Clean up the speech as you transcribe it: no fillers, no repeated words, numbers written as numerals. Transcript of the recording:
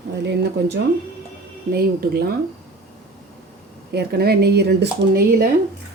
அதில் இன்னும் கொஞ்சம் நெய் விட்டுக்கலாம். ஏற்கனவே நெய் 2 ஸ்பூன் நெய்யில்.